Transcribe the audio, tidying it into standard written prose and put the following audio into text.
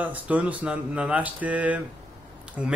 Стойност на нашите умения.